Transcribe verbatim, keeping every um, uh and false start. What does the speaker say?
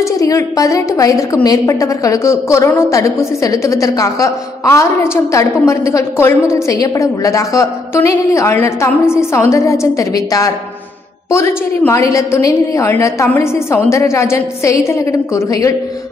புதுச்சேரியில் பதினெட்டு வயதிற்கு மேற்பட்டவர்களுக்கு கொரோனா தடுப்பூசி செலுத்துவதற்காக ஆறு லட்சம் தடுப்பு மருந்துகள் கொள்முதல் செய்யப்பட உள்ளதாக துணைநிலை ஆளுநர் தமிழிசை சவுந்தரராஜன் தெரிவித்தார். புதுச்சேரி மாநில துணைநிலை ஆளுநர் தமிழிசை சவுந்தரராஜன் செய்தியாளர்களிடம் கூறுகையில்,